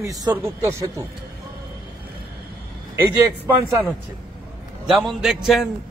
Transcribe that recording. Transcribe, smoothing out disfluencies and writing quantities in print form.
ঈশ্বরগুপ্ত সেতু, এই যে এক্সপানশন হচ্ছে, যেমন দেখছেন।